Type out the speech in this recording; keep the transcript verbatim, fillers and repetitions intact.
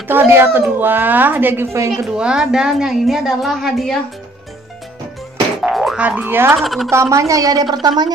Itu hadiah kedua, hadiah giveaway yang kedua, dan yang ini adalah hadiah hadiah utamanya ya, hadiah pertamanya.